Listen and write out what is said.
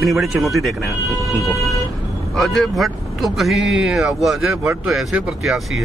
इतनी बड़ी चुनौती देख रहे हैं उनको। अजय भट्ट तो कहीं, वो अजय भट्ट तो ऐसे प्रत्याशी।